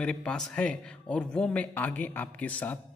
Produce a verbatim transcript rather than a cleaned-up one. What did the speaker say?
मेरे पास है और वो मैं आगे आपके साथ।